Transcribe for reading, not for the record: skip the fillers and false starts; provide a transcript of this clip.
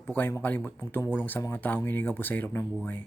Po kayo makalimot pong tumulong sa mga taong inigapo sa hirap ng buhay.